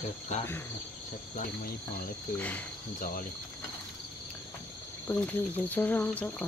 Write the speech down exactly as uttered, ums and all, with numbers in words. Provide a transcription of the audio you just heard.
Được cá sắp lại mấy họ lấy từ gió đi. Bình thì để cho nó sẽ có.